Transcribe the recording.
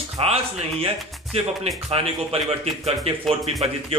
खास नहीं है, सिर्फ अपने खाने को परिवर्तित करके 4P पद्धति के।